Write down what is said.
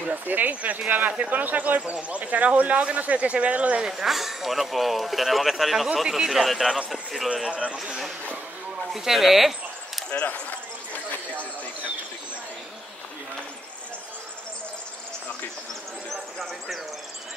Sí, pero si me acerco no saco el... Echaros a un lado que no sé, que se vea de lo de detrás. Bueno, pues tenemos que salir nosotros, si lo de detrás no se ve. Sí se ve. Espera.